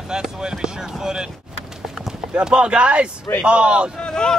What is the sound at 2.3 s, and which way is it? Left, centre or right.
Speech, right.